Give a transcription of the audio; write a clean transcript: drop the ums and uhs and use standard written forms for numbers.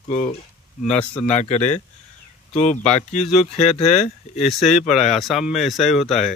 को नष्ट ना करे। तो बाकी जो खेत है ऐसे ही पड़ा है, आसाम में ऐसा ही होता है।